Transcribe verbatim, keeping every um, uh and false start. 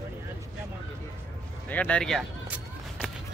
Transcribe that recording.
देखा डर गया।